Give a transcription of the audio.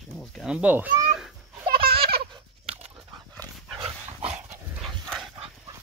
She almost got them both.